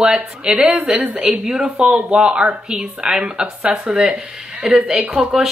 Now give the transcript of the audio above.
What it is, it is a beautiful wall art piece. I'm obsessed with it. It is a Coco.